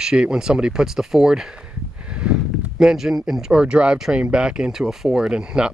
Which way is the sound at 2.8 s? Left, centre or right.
Centre.